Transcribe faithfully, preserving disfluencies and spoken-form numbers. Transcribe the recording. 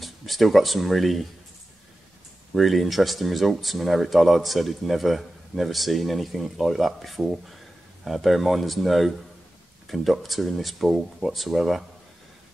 We've still got some really, really interesting results. I mean, Eric Dollard said he'd never, never seen anything like that before. Uh, bear in mind there's no conductor in this bulb whatsoever.